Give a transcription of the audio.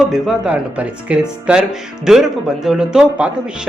వివాదాలను పరిష్కరిస్తారు. దూరపు బంధువులతో పాత విషయాలు.